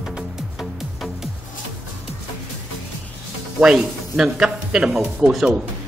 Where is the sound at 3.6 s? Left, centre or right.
Centre.